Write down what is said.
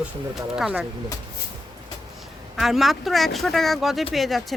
সুন্দর কালার। আর মাত্র 100 টাকা গজে পেয়ে যাচ্ছেন।